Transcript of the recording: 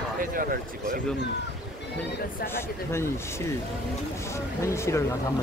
지금 현실을 가서 한번.